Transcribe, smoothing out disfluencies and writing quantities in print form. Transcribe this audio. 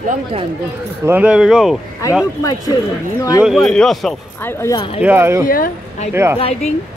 Long time ago. Long time ago. I look my children, you know, I work. Yourself. I work here, I do guiding.